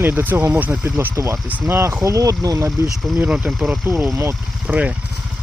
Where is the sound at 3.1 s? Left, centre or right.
Centre.